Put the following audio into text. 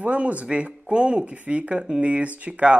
Vamos ver como que fica neste caso.